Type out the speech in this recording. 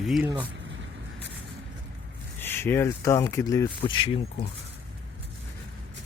Вільно. Ще альтанки для відпочинку.